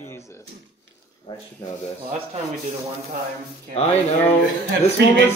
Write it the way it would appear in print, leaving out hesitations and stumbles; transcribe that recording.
Jesus. I should know this. Last time we did a one-time I know. This one was.